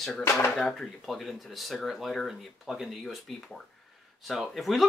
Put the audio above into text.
Cigarette lighter adapter, you plug it into the cigarette lighter and you plug in the USB port. So if we look